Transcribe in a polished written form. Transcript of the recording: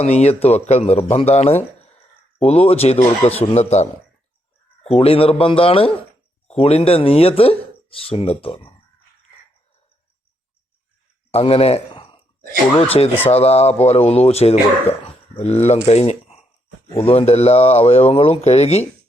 നീയത്ത് വെക്കൽ നിർബന്ധമാണ്. വുളൂ ചെയ്തു കൊടുക്കൽ സുന്നത്താണ്. കുളി നിർബന്ധമാണ്, കുളിന്റെ നീയത്ത് സുന്നത്താണ്. അങ്ങനെ വുളൂ ചെയ്ത് സാധാ പോലെ വുളൂ ചെയ്ത് കൊടുക്കുക. എല്ലാം കഴിഞ്ഞ് വുളുവിന്റെ എല്ലാ അവയവങ്ങളും കഴുകി.